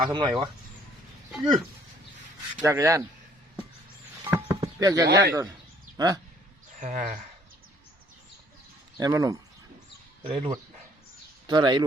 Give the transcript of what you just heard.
เอาสำหน่อยวะ จักรยาน เรียกจักรยานก่อน ฮะ เห็นบ่หนุ่ม ได้หลุด เท่าไหร่